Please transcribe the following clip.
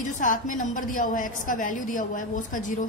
जो साथ में नंबर दिया हुआ है, एक्स का वैल्यू दिया हुआ है, वो उसका जीरो।